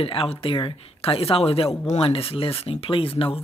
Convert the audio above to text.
Out there, because it's always that one that's listening. Please know.